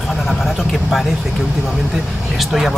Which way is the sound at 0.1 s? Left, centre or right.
Centre.